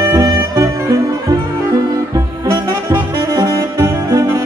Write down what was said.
(no speech)